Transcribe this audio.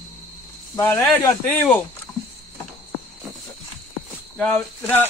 Valerio, activo.